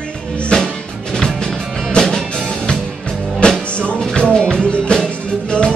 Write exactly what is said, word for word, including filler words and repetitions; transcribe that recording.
Some call me the gangster of love.